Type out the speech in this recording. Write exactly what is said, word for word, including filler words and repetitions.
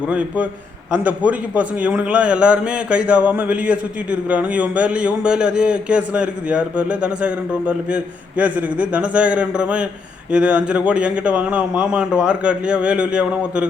இப்போ அந்த பொறுக்கி பசங்க இவனுங்கெல்லாம் எல்லாருமே கைதாகாமல் வெளியே சுற்றிட்டு இருக்கிறானுங்க. இவன் பேர்லேயும் இவன் பேர்லேயும் அதே கேஸ்லாம் இருக்குது. யார் பேரில்? தனசேகரன்றவன் பேரில் பே கேஸ் இருக்குது. தனசேகரன்றவன் இது அஞ்சரை கோடி என்கிட்ட வாங்கினா அவன் மாமான்ற ஆற்காட்லேயோ வேலூர்லேயோ எவனோ ஒருத்தர்.